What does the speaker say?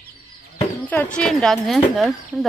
Cho chi đàn nữa,